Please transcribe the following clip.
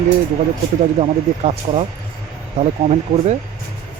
যোগাযোগ করতে চাও, যদি আমাদের দিয়ে কাজ করা, তাহলে কমেন্ট করবে।